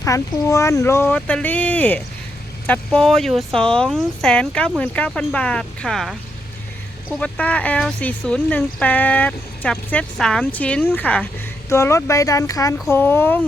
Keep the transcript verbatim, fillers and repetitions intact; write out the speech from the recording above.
ผานพวนโรตารี่ จัดโปรอยู่ สองแสนเก้าหมื่นเก้าพัน บาทค่ะ คูโบต้า แอล สี่ศูนย์หนึ่งแปด จับเซ็ตสามชิ้นค่ะ ตัวรถใบดันคานโค้ง